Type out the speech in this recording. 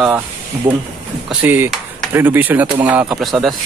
Bubong. Kasi renovation nga to mga kaplastadas.